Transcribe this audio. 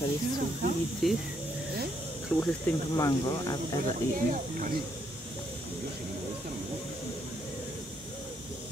The sweetest, closest thing to mango I've ever eaten.